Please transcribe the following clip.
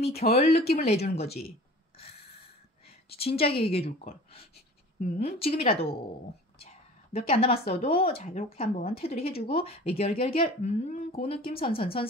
결 느낌을 내주는 거지. 진작에 얘기해 줄걸. 지금이라도. 자, 몇 개 안 남았어도 자, 이렇게 한번 테두리 해주고 결결결, 그 느낌 선선선.